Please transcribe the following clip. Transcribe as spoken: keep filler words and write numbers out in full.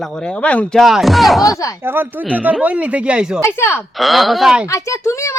করে ও ভাই শুনছাই? ও সাই। এখন তুই তো তোর বইন নিতে গিয়ে আইছো। ভাইসাব। হ্যাঁ, আচ্ছা, তুমি।